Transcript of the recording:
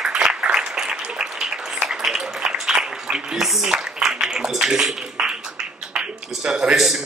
Please on the stage, Mr. Haresh.